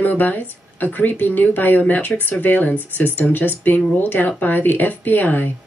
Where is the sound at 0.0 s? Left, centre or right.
Left.